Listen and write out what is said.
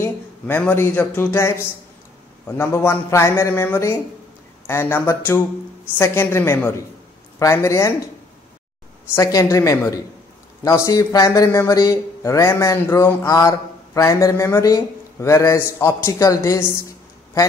Memory is of two types. Number one, primary memory, and number two, secondary memory. Primary and secondary memory. Now see, primary memory, RAM and ROM are primary memory, whereas optical disk, pen